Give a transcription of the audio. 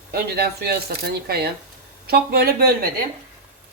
Önceden suya ıslatın, yıkayın. Çok böyle bölmedim.